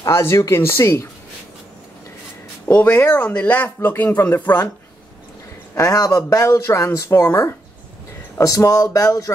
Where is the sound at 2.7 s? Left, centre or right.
Centre.